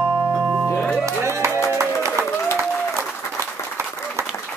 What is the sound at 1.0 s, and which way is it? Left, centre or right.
Music, right.